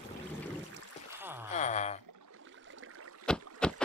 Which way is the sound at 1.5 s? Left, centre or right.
Left.